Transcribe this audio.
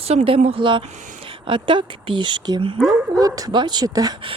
де могла. А так пішки. Ну от, бачите.